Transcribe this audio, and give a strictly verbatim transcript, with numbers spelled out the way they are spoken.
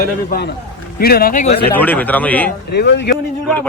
Video नका घेऊ. ही जोडी मित्रांनो ही. जोडी.